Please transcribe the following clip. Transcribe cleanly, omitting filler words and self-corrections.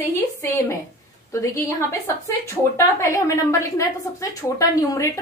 ही same है। तो देखिए यहाँ पे सबसे छोटा पहले हमें नंबर लिखना है, तो सबसे छोटा न्यूमरेटर।